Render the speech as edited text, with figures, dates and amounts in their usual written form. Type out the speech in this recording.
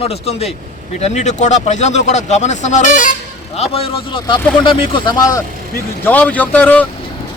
నడుస్తుంది. వీటన్నిటికి కూడా ప్రజలందరూ కూడా గమనిస్తున్నారు. రాబోయే రోజుల్లో తప్పకుండా మీకు జవాబు చెబుతారు.